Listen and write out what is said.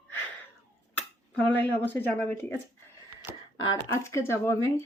ভালো লাগলে অবশ্যই জানাবে, ঠিক আছে? আর আজকে যাব আমি।